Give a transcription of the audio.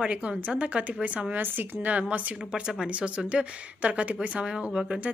परेको हुन्छ नि त। कतिपय समयमा म सिक्नुपर्छ भन्ने सोच हुन्थ्यो, तर कतिपय समयमा उ भएको हुन्छ।